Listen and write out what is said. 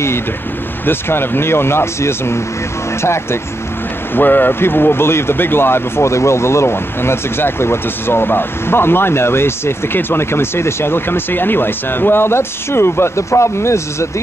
This kind of neo-Nazism tactic where people will believe the big lie before they will the little one, and that's exactly what this is all about. Bottom line, though, is if the kids want to come and see the show, they'll come and see it anyway, so... Well, that's true, but the problem is that